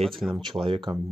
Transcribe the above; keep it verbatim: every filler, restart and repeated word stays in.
Человеком.